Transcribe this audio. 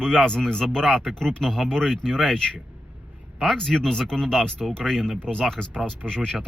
Зобов'язаний забирати крупногабаритні речі. Так, згідно законодавства України про захист прав споживача.